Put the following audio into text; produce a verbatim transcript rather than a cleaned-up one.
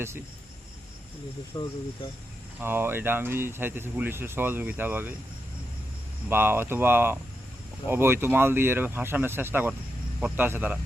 পুলিশের সহযোগিতা। এটা আমি চাইতেছি পুলিশের সহযোগিতা ভাবে বা অথবা অবৈধ মাল দিয়ে এরা ফাঁসানোর চেষ্টা করতে করতে আছে তারা।